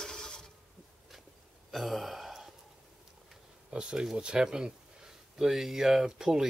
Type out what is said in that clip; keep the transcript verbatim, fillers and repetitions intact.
Uh, I see what's happened. The uh, pulley.